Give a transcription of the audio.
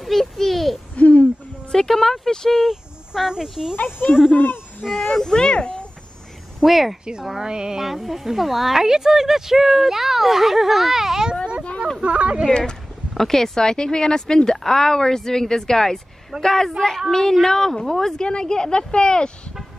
Fishy. Say, come on, fishy. Come on, fishy. I see a fish. Where? Where? She's lying. That's just the water. Are you telling the truth? No, I thought it was just the water. Here. Okay, so I think we're gonna spend hours doing this, guys. Guys, let me know who's gonna get the fish.